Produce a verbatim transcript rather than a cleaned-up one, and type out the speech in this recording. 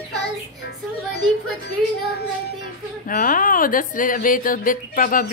Because somebody put green on my paper. Oh, that's a little bit probably.